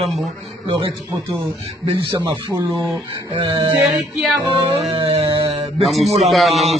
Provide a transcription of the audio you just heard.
Lorette Poto, Belisha Mafolo, Jerry Kiaro, Betty Molama.